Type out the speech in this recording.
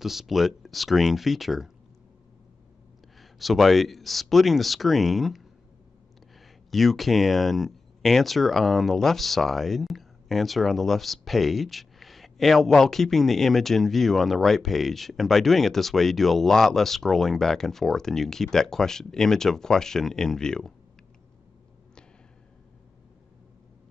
The split screen feature. So by splitting the screen, you can answer on the left side, answer on the left page, and while keeping the image in view on the right page. And by doing it this way, you do a lot less scrolling back and forth, and you can keep that image of question in view.